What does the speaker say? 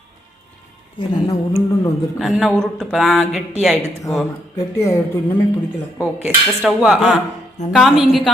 நல்லா உருண்டுன்னு வந்துருக்கு. நல்லா உருட்டு இப்போ கெட்டி ஆயிடுத்து போ. கெட்டி ஆயிடுத்து, இன்னுமே பிடிக்கல. ஓகே, இப்போ ஸ்டவ்வா? காமி இங்கே.